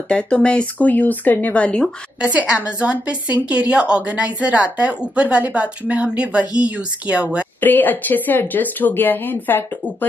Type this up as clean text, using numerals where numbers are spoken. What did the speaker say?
होता है, तो मैं इसको यूज करने वाली हूँ। वैसे अमेज़न पे sink area organiser आता है, ऊपर वाले बाथरूम में हमने वही यूज किया हुआ है। ट्रे अच्छे से एडजस्ट हो गया है, इनफैक्ट ऊपर।